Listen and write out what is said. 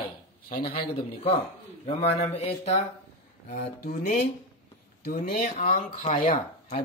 ꯁꯨꯃꯥꯏꯅ ꯍꯥꯏꯒꯗꯕꯅꯤꯀꯣ. Roman number 8 ta tune ang khaya.